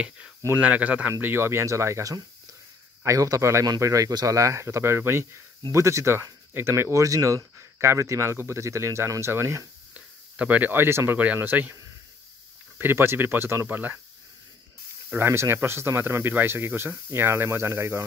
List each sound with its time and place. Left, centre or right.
0.6 s speech: centre
1.2 s speech: right
4.4 s speech: right
9.9 s speech: centre
12.7 s speech: right
15.1 s speech: right